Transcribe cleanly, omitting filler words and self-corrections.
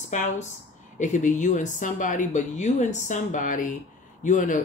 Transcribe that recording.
Spouse. It could be you and somebody, but you and somebody, you're in a